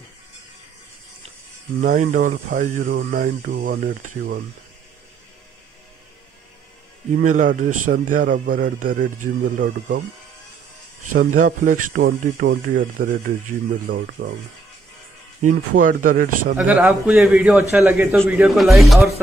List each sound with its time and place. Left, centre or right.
1.8 s speech: right
7.2 s speech: right
11.3 s speech: right
15.4 s speech: right
16.5 s a man's voice: centre